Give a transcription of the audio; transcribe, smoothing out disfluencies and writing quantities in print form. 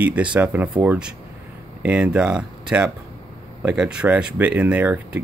Heat this up in a forge and tap like a trash bit in there to